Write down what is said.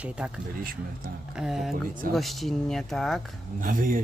Tak. Byliśmy, tak. Gościnnie, tak. Na wyjeździe.